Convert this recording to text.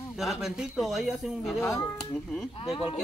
De repentito ahí hacen un video de cualquier.